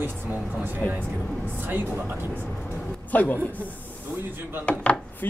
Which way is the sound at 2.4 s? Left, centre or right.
Left.